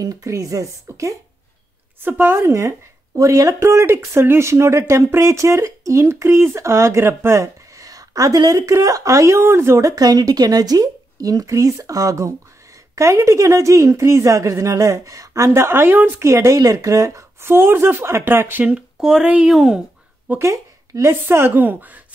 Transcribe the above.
Increases. Okay, so பாருங்க, ஒரு electrolytic சொல்யூஷனோட temperature increase ஆகிறப்ப அதில் இருக்கிற அயான்ஸோட kinetic energy increase ஆகும். Kinetic energy increase ஆகிறதுனால அந்த அயான்ஸ்க்கு இடையில இருக்கிற force of attraction குறையும். ஓகே, லெஸ் ஆகும்.